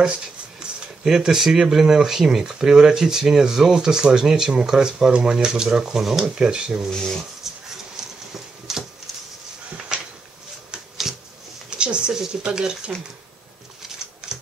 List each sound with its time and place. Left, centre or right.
0.6 s a sound: centre
1.0 s speech: centre
6.3 s speech: centre
6.9 s speech: centre
7.5 s dog: centre
8.7 s a sound: centre
9.9 s a sound: centre
11.8 s speech: centre
13.8 s scissors: centre
14.3 s typing: centre